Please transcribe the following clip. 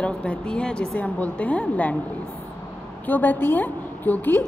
तरफ बहती है, जिसे हम बोलते हैं लैंड ब्रीज। क्यों बहती है? क्योंकि